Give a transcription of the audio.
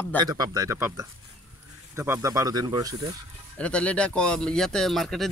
এটা পাবদা, এটা পাবদা, এটা পাবদা, 12 দিন বয়স এটা। এটা তাহলে এটা ইয়াতে মার্কেটে।